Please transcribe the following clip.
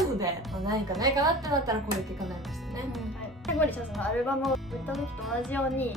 ので、まあ、何かないかなってなったらこういう結果になりましたね。はい、最後にシャツのアルバムを売った時と同じように。